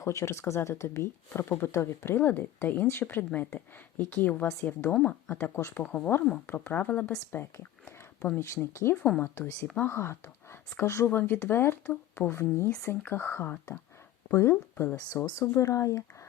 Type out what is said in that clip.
Хочу розказати тобі про побутові прилади та інші предмети, які у вас є вдома, а також поговоримо про правила безпеки. Помічників у матусі багато. Скажу вам відверто, повнісенька хата. Пил пилосос убирає.